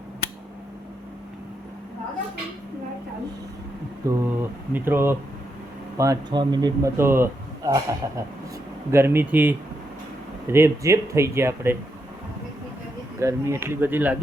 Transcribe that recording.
તો મિત્રો, 5-6 મિનિટમાં તો આહાહાહા, ગરમીથી રેપઝેપ થઈ ગયા આપણે. ગરમી એટલી બધી લાગી.